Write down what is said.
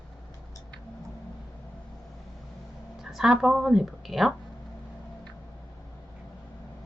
자, 4번 해볼게요.